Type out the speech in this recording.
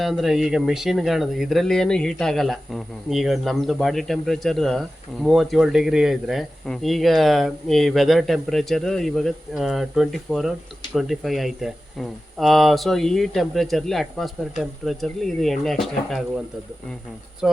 ಅಂದ್ರೆ ಈಗ ಮಿಷಿನ್ ಗಾಣದ ಇದರಲ್ಲಿ ಏನು ಹೀಟ್ ಆಗಲ್ಲ. ಈಗ ನಮ್ದು body temperature 37 degree ಇದ್ರೆ, ಈಗ ಈ ವೆದರ್ ಟೆಂಪ್ರೇಚರ್ ಇವಾಗ 24, 25 ಐತೆ. ಸೊ ಈ ಟೆಂಪ್ರೇಚರ್ಲಿ, ಅಟ್ಮಾಸ್ಫಿಯರ್ ಟೆಂಪ್ರೇಚರ್ಲಿ ಇದು ಎಣ್ಣೆ ಎಕ್ಸ್ಟ್ರಾಕ್ಟ್ ಆಗುವಂಥದ್ದು. ಸೊ.